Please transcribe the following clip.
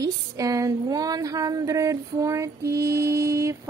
And 145.